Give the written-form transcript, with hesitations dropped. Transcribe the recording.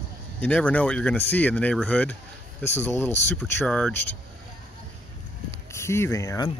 You never know what you're going to see in the neighborhood. This is a little supercharged Keyvan.